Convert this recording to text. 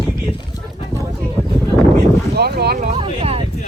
ร้อนร้อนร้อน